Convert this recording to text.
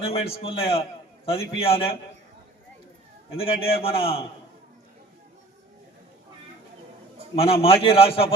Government స్కూల్లో చదివించాలి. ఎందుకంటే మన మాజీ రాష్ట్రపతి.